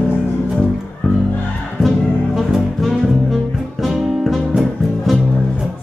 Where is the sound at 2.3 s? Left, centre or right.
Centre.